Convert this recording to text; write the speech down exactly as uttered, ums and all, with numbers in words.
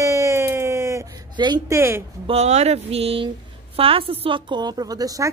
Gente, bora vir. Faça sua compra, vou deixar